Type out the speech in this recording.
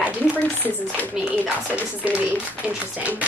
I didn't bring scissors with me either, so this is going to be interesting.